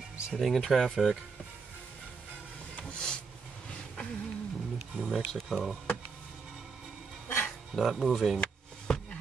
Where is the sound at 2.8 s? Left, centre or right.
Left.